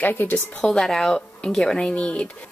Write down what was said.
I could just pull that out and get what I need.